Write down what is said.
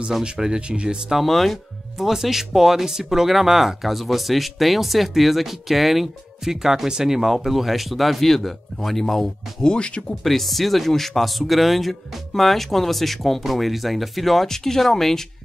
Anos para ele atingir esse tamanho, vocês podem se programar, caso vocês tenham certeza que querem ficar com esse animal pelo resto da vida. É um animal rústico, precisa de um espaço grande, mas quando vocês compram eles ainda filhotes, que geralmente